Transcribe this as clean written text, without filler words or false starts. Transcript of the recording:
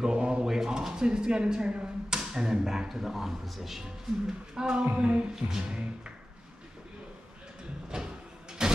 Go all the way off. So just gotta turn on. And then back to the on position. Oh, okay. Okay.